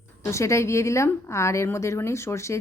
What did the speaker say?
তো সেটাই দিয়ে দিলাম। আর এর মধ্যে একটুখানি সর্ষে।